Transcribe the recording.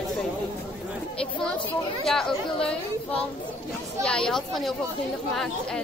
Ik vond het vorig jaar ook heel leuk, want ja, je had gewoon heel veel vrienden gemaakt. En